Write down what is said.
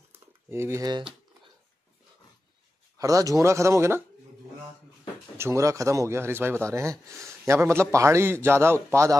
ये भी है। हरदा झूंगरा खत्म हो गया ना, झुंगरा खत्म हो गया, हरीश भाई बता रहे हैं। यहाँ पे मतलब पहाड़ी ज़्यादा उत्पाद।